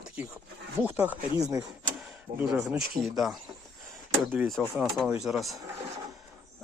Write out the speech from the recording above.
В таких бухтах різних, дуже гнучкі, да. І от дивіться, Олександр Олександрович зараз.